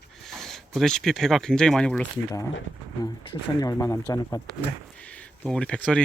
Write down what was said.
보다시피 배가 굉장히 많이 불렀습니다. 출산이 얼마 남지 않을 것 같은데 또 우리 백설이.